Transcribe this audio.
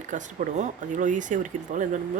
கஷ்டப்படுவோம். அது இவ்வளோ ஈஸியாக உரிக்கணும் போல். இந்த.